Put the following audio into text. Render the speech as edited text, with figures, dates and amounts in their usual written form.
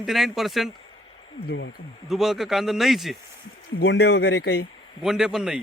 99% दुबळकं कांदा नाहीच आहे. गोंडे वगैरे काही? गोंडे पण नाही.